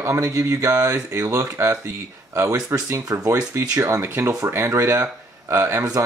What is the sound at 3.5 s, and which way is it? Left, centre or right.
A man's voice, right.